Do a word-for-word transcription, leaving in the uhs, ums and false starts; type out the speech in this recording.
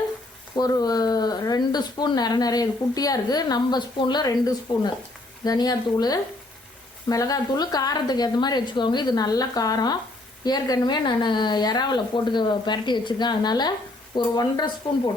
ஒரு ரெண்டு ஸ்பூன் நிற நிறைய, இது குட்டியாக இருக்குது, நம்ம ஸ்பூனில் ரெண்டு ஸ்பூனு தனியாத்தூள், மிளகாத்தூள் காரத்துக்கு ஏற்ற மாதிரி வச்சுக்கோங்க. இது நல்லா காரம். ஏற்கனவே நான் எறாவில் போட்டு பரட்டி வச்சுருக்கேன், அதனால் ஒரு ஒன்றரை ஸ்பூன் போட்டு.